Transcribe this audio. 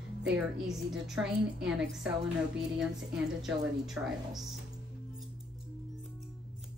They are easy to train and excel in obedience and agility trials.